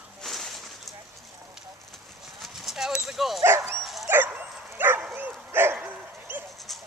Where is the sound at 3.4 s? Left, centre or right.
Right.